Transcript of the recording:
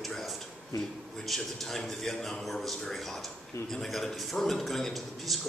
Draft, which at the time the Vietnam War was very hot. And I got a deferment going into the Peace Corps.